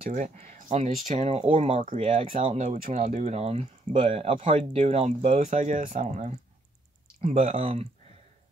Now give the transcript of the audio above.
To it on this channel or Mark Reacts. I don't know which one I'll do it on, but I'll probably do it on both, I guess. I don't know. But